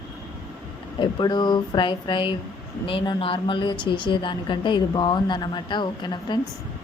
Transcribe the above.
ఎప్పుడు ఫ్రై నేను నార్మల్గా చేసేదానికంటే ఇది బాగుందన్నమాట. ఓకేనా ఫ్రెండ్స్?